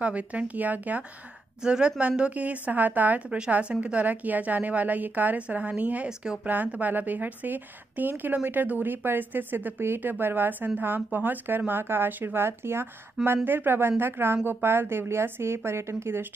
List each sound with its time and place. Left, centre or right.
0.0 s a woman's voice: right
1.6 s a woman's voice: centre; by 3.2 s right
3.3 s a woman's voice: centre; by 12.4 s right
12.4 s speech: right